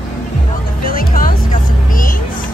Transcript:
Well, the filling comes, we got some beans.